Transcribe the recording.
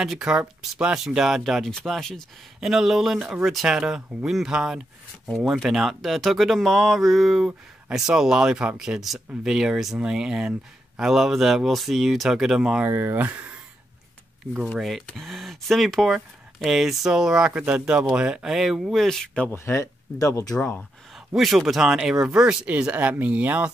Magikarp, Splashing Dodge, Dodging Splashes, and Alolan Rattata, Wimpod, wimping out the Togedemaru. I saw Lollipop Kids video recently, and I love that we'll see you, Togedemaru. Great. Simipour, a Solrock with a double hit, a wish, double hit, double draw. Wishful Baton, a reverse is at Meowth.